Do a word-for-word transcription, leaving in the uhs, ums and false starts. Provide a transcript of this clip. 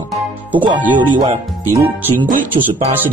不过也有例外哦，比如锦龟就是巴西。